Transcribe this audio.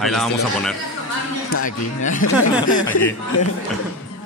Ahí la vamos a poner. Aquí. Aquí.